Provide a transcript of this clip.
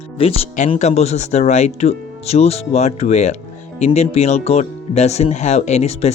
Which encompasses the right to choose what to wear. Indian Penal Code doesn't have any specific.